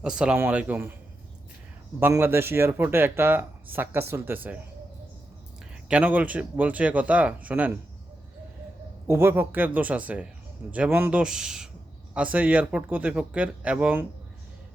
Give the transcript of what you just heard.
আসসালামু আলাইকুম। বাংলাদেশ এয়ারপোর্টে একটা সার্কাস চলতেছে। কেন বলছি বলছি এ কথা শোনেন। উভয় পক্ষের দোষ আছে, যেমন দোষ আছে এয়ারপোর্ট কর্তৃপক্ষের এবং